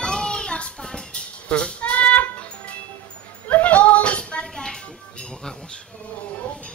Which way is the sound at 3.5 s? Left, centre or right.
Left.